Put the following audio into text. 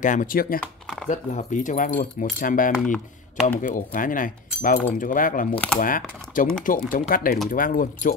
K một chiếc nhá. Rất là hợp lý cho bác luôn, 130.000 cho một cái ổ khóa như này, bao gồm cho các bác là một khóa chống trộm chống cắt đầy đủ cho bác luôn. Trộm.